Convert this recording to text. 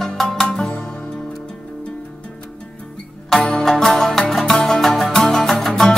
(no speech)